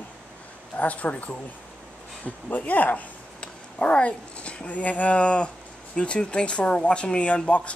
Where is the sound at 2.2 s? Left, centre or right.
Left.